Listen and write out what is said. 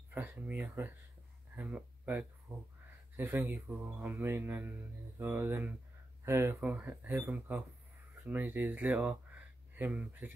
Flashing me, I flash him back for say thank you for I'm waiting, and so then hear from Calf many days later, him sitting.